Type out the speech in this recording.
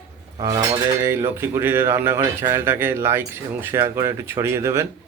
আর আমাদের এই লক্ষ্মী কুটিরের রান্নাঘরের চ্যানেলটাকে লাইক এবং শেয়ার করে একটু ছড়িয়ে দেবেন।